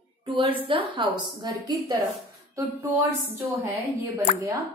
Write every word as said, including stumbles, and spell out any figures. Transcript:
Towards the house, घर की तरफ। तो टुवर्ड्स जो है ये बन गया।